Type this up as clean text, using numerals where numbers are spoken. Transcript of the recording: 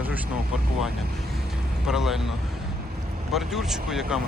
Ручного паркування паралельно бордюрчику, яка ми.